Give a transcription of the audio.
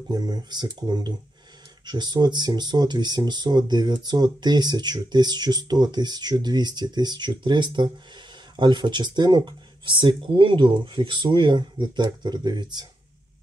В секунду. 600, 700, 800, 900, 1000, 1100, 1200, 1300 альфа-частинок в секунду фіксує детектор, дивіться.